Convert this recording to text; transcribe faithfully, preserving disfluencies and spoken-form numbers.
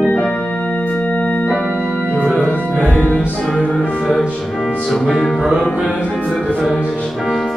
Your earth made us perfection, so we programmed into perfection.